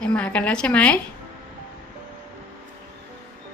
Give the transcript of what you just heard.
มากันแล้วใช่ไหม